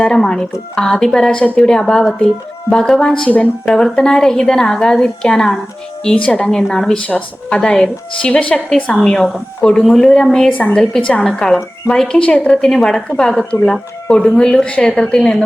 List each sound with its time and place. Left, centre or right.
0.0 s a woman's voice: centre
3.9 s a woman's voice: centre
10.5 s a woman's voice: left
10.8 s a woman's voice: centre